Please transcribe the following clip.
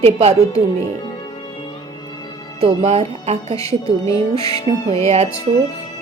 পারো তুমি। তোমার আকাশে তুমি উষ্ণ হয়ে আছো।